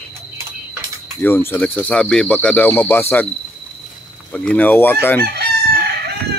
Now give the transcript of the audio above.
Yun, sa nagsasabi baka daw mabasag pag hinahawakan.